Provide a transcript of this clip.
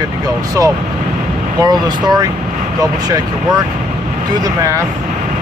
Good to go. So, moral of the story, double check your work, do the math.